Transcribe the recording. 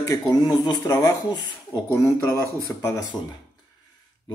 Que con unos dos trabajos o con un trabajo se paga sola.